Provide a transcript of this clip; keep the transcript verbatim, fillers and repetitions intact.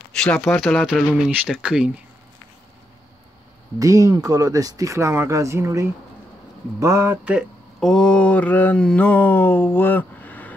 Și la poartă latră lumii niște câini. Dincolo de sticla magazinului bate oră nouă.